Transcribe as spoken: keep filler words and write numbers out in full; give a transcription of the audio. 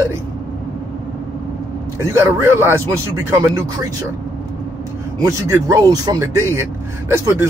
And you gotta realize once you become a new creature, once you get rose from the dead, let's put this.